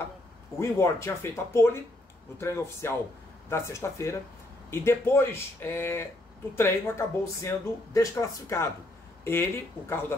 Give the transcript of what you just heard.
O Winward tinha feito a pole no treino oficial da sexta-feira e depois do treino acabou sendo desclassificado. Ele, o carro da